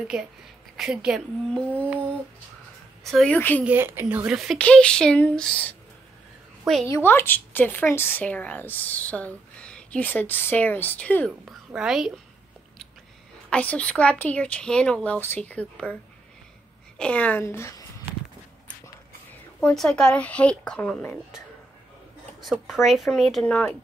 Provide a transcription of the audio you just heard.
Could get more, so you can get notifications. Wait, you watch different Sarahs, so you said Sarah's Tube, right? I subscribe to your channel, Lelcy Cooper, and once I got a hate comment, so pray for me to not